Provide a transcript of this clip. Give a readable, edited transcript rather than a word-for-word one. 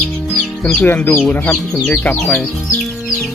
เพื่อนๆดูนะครับ ถึงได้กลับไป